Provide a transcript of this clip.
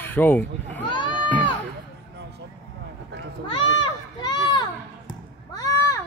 Show.